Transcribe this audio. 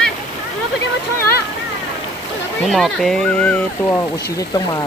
Hnub no peb tuaj ua si coob coob mas.